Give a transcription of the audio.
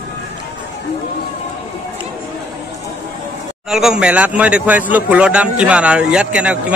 আপোনালোকক মেলাত মই দেখুৱাইছিলো ফুলৰ দাম কিমান আৰু ইয়াত কেনে কিমান।